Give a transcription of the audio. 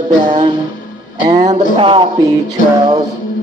Ben and the poppy trails.